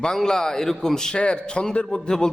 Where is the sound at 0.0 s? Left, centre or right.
Centre.